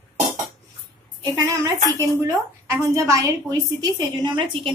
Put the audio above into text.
এখানে আমরা চিকেনগুলো, এখন যা বাইরের পরিস্থিতি সেই জন্য আমরা চিকেন।